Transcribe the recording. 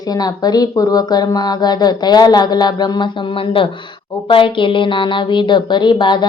परी पूर्वकर्म अगाध तया लागला ब्रह्मसंबंध. उपाय केले नानाविध परी बाधा.